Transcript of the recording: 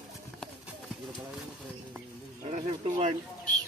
Raider safe 2 point.